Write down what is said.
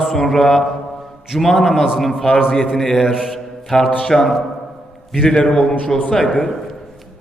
Sonra cuma namazının farziyetini eğer tartışan birileri olmuş olsaydı,